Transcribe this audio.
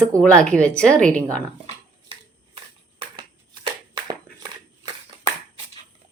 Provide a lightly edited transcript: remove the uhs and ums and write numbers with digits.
കൂളാക്കി വെച്ച് റീഡിംഗ് കാണാം.